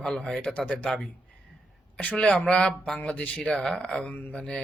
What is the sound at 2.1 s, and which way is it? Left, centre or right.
Speech, left.